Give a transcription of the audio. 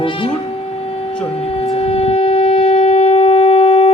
বগুর Chandi Puja.